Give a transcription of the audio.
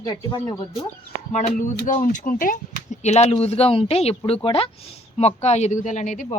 గట్టిపడినివ్వద్దు. మనం లూజ్గా ఉంచుకుంటే, ఇలా లూజ్గా ఉంటే ఎప్పుడు కూడా మొక్క ఎదుగుదల అనేది.